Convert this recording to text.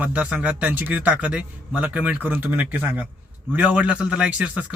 मतदारसंघात त्यांची किती ताकद आहे, मला कमेंट करून तुम्ही नक्की सांगा. व्हिडिओ आवडला असेल तर like, share, subscribe.